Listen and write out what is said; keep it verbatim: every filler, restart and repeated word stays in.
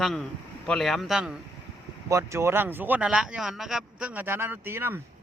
ทั้งพ่อแหลมทั้ง บอดโจทั้งสุคนนั่นละอยู่หันนะครับทั้งอาจารย์อนุตีนำ